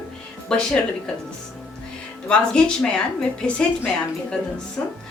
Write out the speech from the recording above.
Başarılı bir kadınsın. Vazgeçmeyen ve pes etmeyen bir kadınsın.